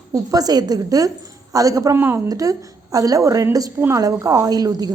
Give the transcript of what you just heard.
உப்பை சேர்த்துக்கிட்டு அதுக்கப்புறமா வந்துட்டு அதில் ஒரு 2 ஸ்பூன் அளவுக்கு ஆயில் ஊற்றிக்கணும்.